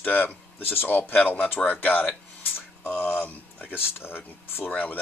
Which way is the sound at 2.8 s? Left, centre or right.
Left.